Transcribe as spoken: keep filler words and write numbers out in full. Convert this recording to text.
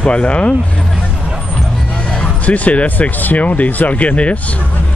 Voilà. Ici, c'est la section des organismes.